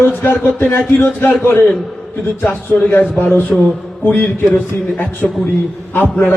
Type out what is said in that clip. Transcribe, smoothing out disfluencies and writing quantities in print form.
রোজগার করতেন একই রোজগার করেন, কিন্তু 400-র গ্যাস 1200, 20-র কেরোসিন 120। আপনারা।